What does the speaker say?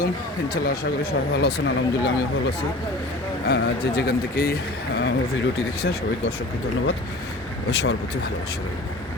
ইনশাল্লাহ আশা করি সবাই ভালো আছেন। আলহামদুলিল্লাহ আমি ভালো আছি। যে যেখান থেকেই আমার ভিডিওটি দেখছেন সবাইকে অসংখ্য ধন্যবাদ ও সবার প্রতি ভালোবাসা রইল।